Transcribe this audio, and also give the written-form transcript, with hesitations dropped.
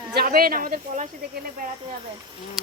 যাবেন আমাদের পলাশিতে গেলে বেড়াতে যাবেন।